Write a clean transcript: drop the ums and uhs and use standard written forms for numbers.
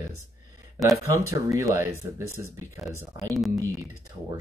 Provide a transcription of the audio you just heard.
Is. And I've come to realize that this is because I need to worship.